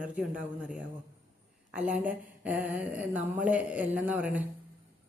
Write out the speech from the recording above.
Energy ഉണ്ടാവുമെന്നറിയാവോ? അല്ലാണ്ട് നമ്മളെ എന്നാ പറയണേ?